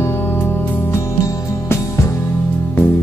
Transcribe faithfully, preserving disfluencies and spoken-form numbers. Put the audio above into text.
(no speech)